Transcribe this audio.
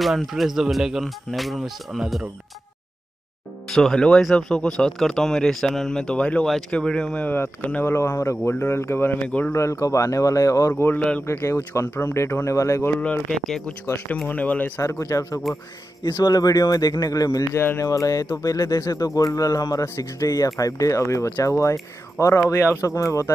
And press the bell icon, never miss another update. So hello guys, आप सबको स्वागत करता हूँ मेरे इस चैनल में। तो भाई लोग, आज के वीडियो में बात करने वाला हूँ हमारा गोल्ड रॉयल के बारे में। गोल्ड रॉयल कब आने वाला है और गोल्ड रॉयल के क्या कुछ कंफर्म डेट होने वाला है, गोल्ड रॉयल के क्या कुछ कस्टम होने वाला है, सारा कुछ आप सबको इस वाले वीडियो में देखने के लिए मिल जाने वाला है। तो पहले देख सकते हो गोल्ड रॉयल हमारा 6 डे या 5 डे अभी बचा हुआ है। और अभी आप सबको मैं बता